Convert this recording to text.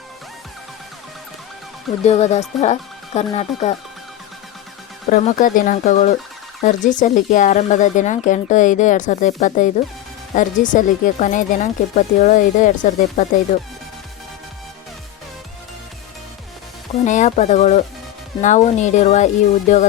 ಉದ್ಯೋಗದ ಸ್ಥಳ ಕರ್ನಾಟಕ. ಪ್ರಮುಖ ದಿನಾಂಕಗಳು: ಅರ್ಜಿ ಸಲ್ಲಿಕೆ ಆರಂಭದ ದಿನಾಂಕ 8-5-2025. ಅರ್ಜಿ ಸಲ್ಲಿಕೆ ಕೊನೆಯ ದಿನಾಂಕ 27-5-2025. ಕೊನೆಯ ಪದಗಳು: ನಾವು ನೀಡಿರುವ ಈ ಉದ್ಯೋಗದ.